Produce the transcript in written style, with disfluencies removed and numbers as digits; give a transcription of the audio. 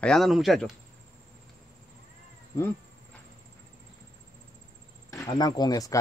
Allá andan los muchachos. Andan con escalera.